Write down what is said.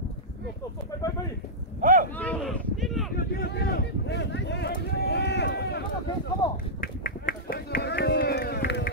빨리 빨리 빨리.